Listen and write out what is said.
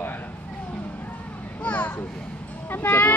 爸爸。